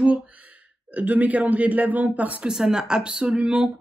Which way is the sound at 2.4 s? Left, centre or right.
Centre.